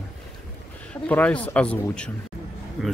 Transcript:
Прайс озвучен. Ну,